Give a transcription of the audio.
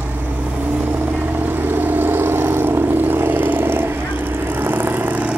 (no speech)